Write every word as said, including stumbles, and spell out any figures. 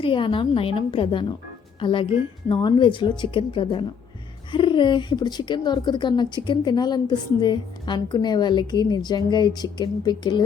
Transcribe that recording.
ప్రియాణం నయనం ప్రధానం, అలాగే నాన్ వెజ్లో చికెన్ ప్రధానం. అర్రే, ఇప్పుడు చికెన్ దొరకదు కానీ నాకు చికెన్ తినాలనిపిస్తుంది అనుకునే వాళ్ళకి నిజంగా ఈ చికెన్ పికిల్.